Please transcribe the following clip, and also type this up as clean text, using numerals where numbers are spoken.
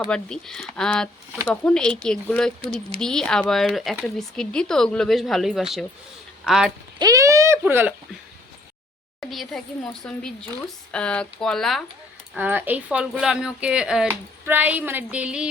খাবার দিই, তো তখন এই কেকগুলো একটু দিই, আবার একটা বিস্কিট দিই, তো ওগুলো বেশ ভালোই বাসেও। আর এই পড়ে গেল। দিয়ে থাকি মৌসম্বির জুস, কলা, এই ফলগুলো আমি ওকে প্রায় মানে ডেলি।